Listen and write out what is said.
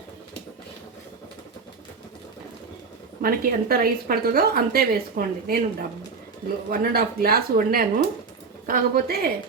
మనకి ఎంత రైస్ పడుతుందో అంతే వేసుకోండి. నేను 1.5 గ్లాస్ వండాను, కాకపోతే.